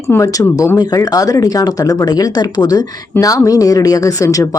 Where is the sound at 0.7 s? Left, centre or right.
Left.